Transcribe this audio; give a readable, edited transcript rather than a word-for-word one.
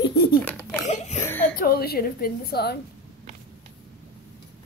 That totally should have been the song.